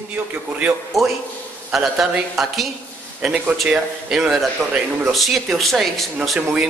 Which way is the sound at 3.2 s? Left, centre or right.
Centre.